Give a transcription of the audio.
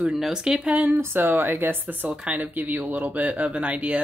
Fudenosuke pen, so I guess this will kind of give you a little bit of an idea.